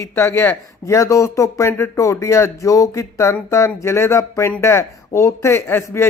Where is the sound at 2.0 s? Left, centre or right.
Left.